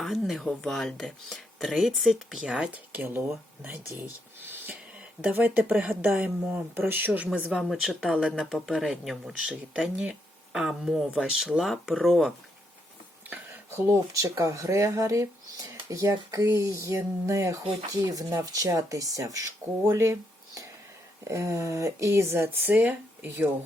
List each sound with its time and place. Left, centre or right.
0.0 s speech: centre
2.7 s speech: right
4.4 s music: right
5.3 s speech: right
7.6 s speech: centre
13.7 s speech: right
18.0 s speech: right
21.2 s speech: right